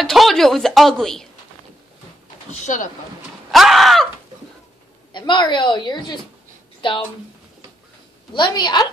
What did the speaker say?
I told you it was ugly. Shut up, Ugly. Ah! And Mario, you're just dumb. Let me.